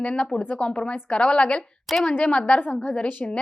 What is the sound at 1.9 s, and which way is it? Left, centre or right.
Speech, centre.